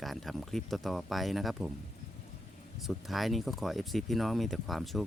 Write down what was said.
การทำคลิปต่อๆไปนะครับผม สุดท้ายนี้ก็ขอ FC พี่น้องมีแต่ความโชค